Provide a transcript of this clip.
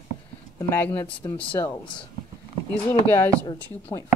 The magnets themselves. These little guys are 2.5.